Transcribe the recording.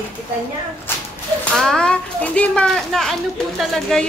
Kita niya. Ah, hindi na ano po talaga.